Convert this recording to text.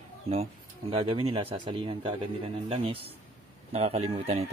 no? Ang gagawin nila, sasalinan kaagad nila ng langis, nakakalimutan ito.